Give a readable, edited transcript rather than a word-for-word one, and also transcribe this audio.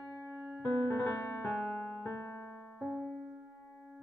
(no speech)